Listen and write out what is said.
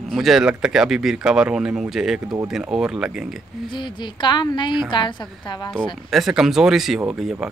मुझे लगता है कि अभी भी रिकवर होने में मुझे 1-2 दिन और लगेंगे। जी जी, काम नहीं कर सकता। तो ऐसे कमज़ोरी सी हो गई है।